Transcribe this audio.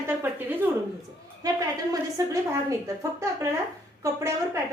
पट्टीने जोडून घ्यायचं. ह्या पॅटर्नमध्ये सगळे भाग निघतात, फक्त आपल्याला कपड्यावर पॅटर्न.